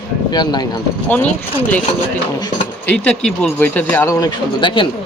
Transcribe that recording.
Pair 900। অনেক সুন্দর এগুলো কিন্তু। এইটা কি বলবো, এটা যে আরো অনেক সুন্দর দেখেন।